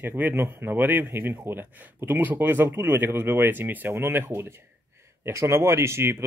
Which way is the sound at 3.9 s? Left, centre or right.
Right.